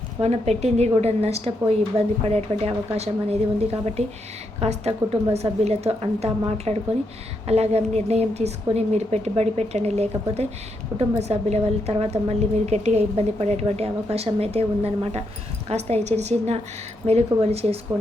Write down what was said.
మనం పెట్టింది కూడా నష్టపోయి ఇబ్బంది పడేటువంటి అవకాశం అనేది ఉంది. కాబట్టి కాస్త కుటుంబ సభ్యులతో అంతా మాట్లాడుకొని అలాగే నిర్ణయం తీసుకొని మీరు పెట్టుబడి పెట్టండి. లేకపోతే కుటుంబ సభ్యుల వల్ల తర్వాత మళ్ళీ మీరు గట్టిగా ఇబ్బంది పడేటువంటి అవకాశం అయితే ఉందన్నమాట. కాస్త ఈ చిన్న చిన్న మెలకువలు చేసుకోండి.